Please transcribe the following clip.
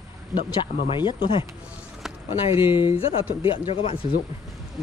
động chạm vào máy nhất có thể. Con này thì rất là thuận tiện cho các bạn sử dụng.